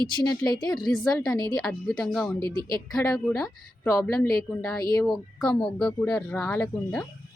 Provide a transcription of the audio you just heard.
ఇచ్చినట్లయితే రిజల్ట్ అనేది అద్భుతంగా ఉండిద్ది. ఎక్కడా కూడా ప్రాబ్లం లేకుండా, ఏ ఒక్క మొగ్గ కూడా రాలకుండా.